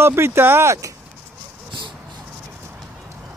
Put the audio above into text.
I'll be back.